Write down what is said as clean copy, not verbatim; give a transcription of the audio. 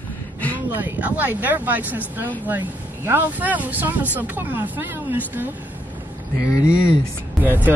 And I'm like, I like dirt bikes and stuff. Like, y'all family, so I'm gonna support my family and stuff. There it is. You gotta tell.